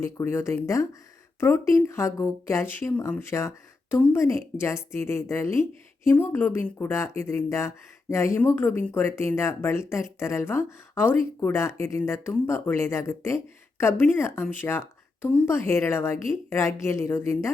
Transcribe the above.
ಕುಡಿಯೋದ್ರಿಂದ ಪ್ರೋಟೀನ್ ಹಾಗೂ ಕ್ಯಾಲ್ಶಿಯಂ ಅಂಶ ತುಂಬಾ ಜಾಸ್ತಿ ಇದೆ ಇದರಲ್ಲಿ. ಹಿಮೋಗ್ಲೋಬಿನ್ ಕೂಡ ಇದರಿಂದ, ಹಿಮೋಗ್ಲೋಬಿನ್ ಕೊರತೆಯಿಂದ ಬಳಲ್ತಾ ಇರ್ತಾರಲ್ವ, ಅವ್ರಿಗೆ ಕೂಡ ಇದರಿಂದ ತುಂಬ ಒಳ್ಳೆಯದಾಗುತ್ತೆ. ಕಬ್ಬಿಣದ ಅಂಶ ತುಂಬ ಹೇರಳವಾಗಿ ರಾಗಿಯಲ್ಲಿರೋದ್ರಿಂದ.